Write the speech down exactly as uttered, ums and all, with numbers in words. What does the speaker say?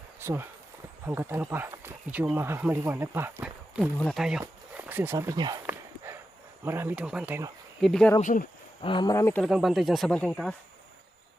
So, hanggat ano pa, medyo ma- maliwanag pa. Uwi muna tayo. Kasi sabi niya, marami daw bantay, no? Kaibigan Ramson, ah, marami talagang bantay dyan sa bantay taas.